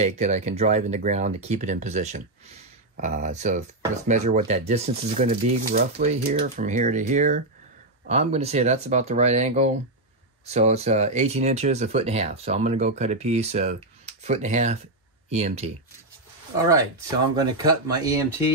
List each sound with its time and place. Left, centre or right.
0.0 s speech: centre
17.4 s speech: centre